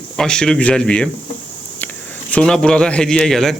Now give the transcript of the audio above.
Aşırı güzel bir yem. Sonra burada hediye gelen